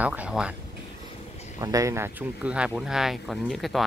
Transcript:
Khải Hoàn. Còn đây là chung cư 242, còn những cái tòa.